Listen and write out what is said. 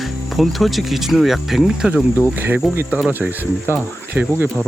본토지 기준으로 약 100m 정도 계곡이 떨어져 있습니다. 계곡이 바로